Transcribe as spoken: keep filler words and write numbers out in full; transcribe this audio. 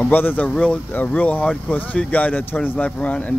My brother's a real, a real hardcore street guy that turned his life around, and.